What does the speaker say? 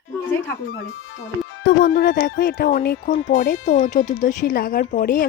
নিয়ে যাই ঠাকুর ঘরে। তো বন্ধুরা দেখো, এটা অনেকক্ষণ পরে, তো চতুর্দশী লাগার পরেই।